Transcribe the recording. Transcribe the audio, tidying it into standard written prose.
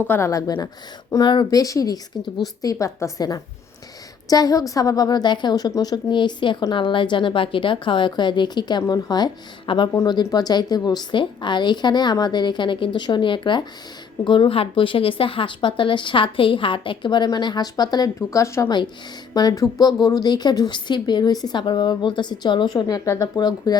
করা লাগবে না, ওনারও বেশি রিস্ক, কিন্তু বুঝতেই পারতাছে না। যাই হোক, সাবার বাবারা দেখায় ওষুধ মষুধ নিয়ে এসেছি, এখন আল্লাহ জানে বাকিটা খাওয়া খাওয়া দেখি কেমন হয়। আবার 15 দিন পর যাইতে বলছে। আর এখানে আমাদের এখানে কিন্তু শনি একরা গরুর হাট বসে গেছে, হাসপাতালের সাথেই হাট, একেবারে মানে হাসপাতালে ঢুকার সময় মানে ঢুকবো গরু দেখে ঢুকছি, বের হয়েছি। সাবার বাবা বলতেছে চলো শনি একটা পুরো ঘুরে।